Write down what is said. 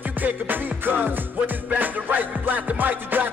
You can't compete, cuz what is back to right, we blast the mic, we blast.